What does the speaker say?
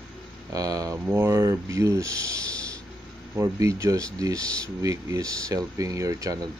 More views, more videos this week is helping your channel.